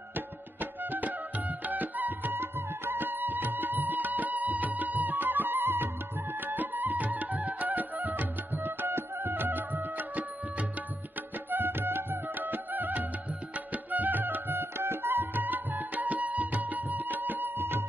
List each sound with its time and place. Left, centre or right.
0.1 s music: right
11.5 s music: right